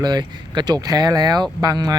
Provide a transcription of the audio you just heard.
เลย กระจกแท้แล้วบังไม